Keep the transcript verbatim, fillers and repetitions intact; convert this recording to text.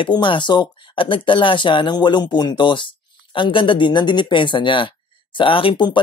Pumasok at nagtala siya ng walong puntos. Ang ganda din ng dinipensa niya. Sa akin pong